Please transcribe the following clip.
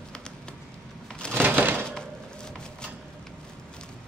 (no speech)